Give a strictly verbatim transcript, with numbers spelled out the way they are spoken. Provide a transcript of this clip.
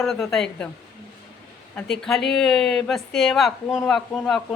करत होता एकदम. आणि ती खाली बसते वाकून वाकून वाकून.